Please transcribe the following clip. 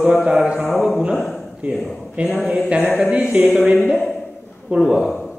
ලෝකවත් ආර්ය ශ්‍රාවක ගුණ තියෙනවා. එහෙනම් ඒ තැනකදී සේක වෙන්න පුළුවන්.